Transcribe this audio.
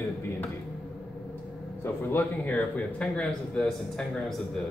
B and D. So if we're looking here, if we have 10 grams of this and 10 grams of this,